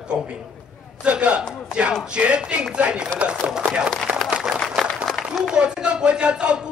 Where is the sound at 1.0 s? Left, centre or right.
Right.